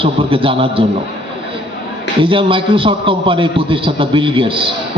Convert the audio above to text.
সম্পর্কে জানার জন্য। এই যে মাইক্রোসফট কোম্পানির প্রতিষ্ঠাতা বিল গেটস,